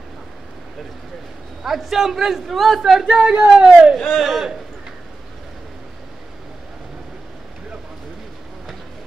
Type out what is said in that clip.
Action Prince Dhruva ಸರ್ಜಾಗೆ.